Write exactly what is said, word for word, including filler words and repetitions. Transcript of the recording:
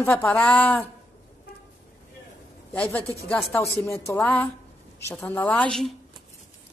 Vai parar. E aí vai ter que gastar o cimento lá. Já tá na laje.